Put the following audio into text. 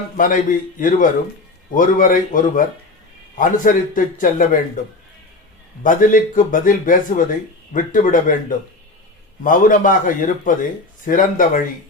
மனைவி இருவரும் ஒருவரை ஒருவர் அனுசரித்து செல்ல வேண்டும். பதிலுக்கு பதில் பேசுவதை விட்டுவிட வேண்டும். மௌனமாக இருப்பதே சிறந்த வழி.